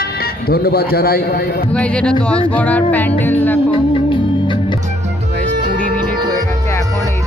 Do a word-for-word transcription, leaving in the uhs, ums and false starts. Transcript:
ধন্যবাদ জানাই। গাইজ, এটা দশ গড়ার প্যান্ডেল দেখো। গাইজ, কুড়ি মিনিট হয়ে গেছে এখন এই।